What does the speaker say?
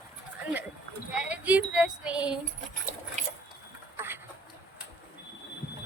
અંદર. જય શ્રી કૃષ્ણ.